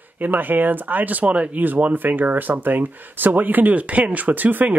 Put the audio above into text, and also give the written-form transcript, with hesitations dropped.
in my hands. I just want to use one finger or something. So what you can do is pinch with two fingers.